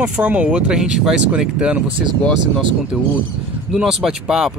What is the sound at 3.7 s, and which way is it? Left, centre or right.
Speech, centre.